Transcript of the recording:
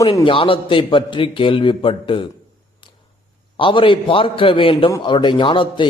ஞானத்தை பற்றி கேள்விப்பட்டு அவரை பார்க்க வேண்டும், அவருடைய ஞானத்தை.